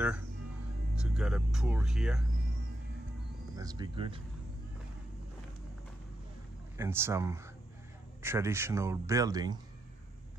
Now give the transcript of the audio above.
To got a pool here. Must be good. And some traditional building.